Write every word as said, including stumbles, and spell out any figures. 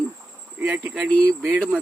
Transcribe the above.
या ठिकाणी बेड.